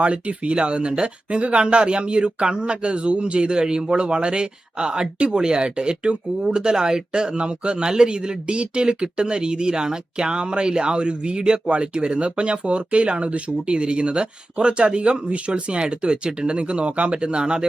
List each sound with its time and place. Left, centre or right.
0.0 s speech: right